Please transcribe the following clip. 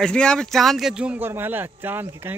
ଏଛିନି ଆମେ ଚାନ୍ଦକେ ଜୁମ୍ କର୍ମା ହେଲା, ଚାନ୍ଦକେ କାହିଁ।